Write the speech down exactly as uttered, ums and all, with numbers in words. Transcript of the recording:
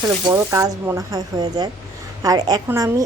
আসলে বড় কাজ মনে হয় হয়ে যায়। আর এখন আমি।